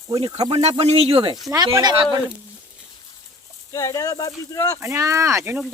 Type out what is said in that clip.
કોઈને ખબર ના પડવી જોઈએ કે ના પડે. આપણને. તો હેડ્યા બાપ દીકરો. અને આ હાજરનું.